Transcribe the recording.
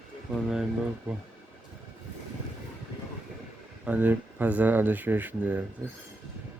Olay bu. Hani pazar alışverişini de yaptık.